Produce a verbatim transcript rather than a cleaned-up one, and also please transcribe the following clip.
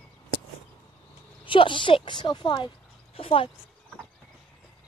Shot six or five. Shot five.